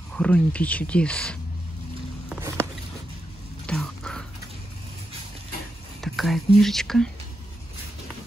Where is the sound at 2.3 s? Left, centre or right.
Centre.